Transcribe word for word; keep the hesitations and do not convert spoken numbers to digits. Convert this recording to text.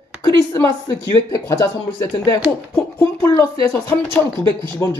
크리스마스 기획팩 과자 선물 세트인데 홈, 홈, 홈플러스에서 삼천구백구십 원.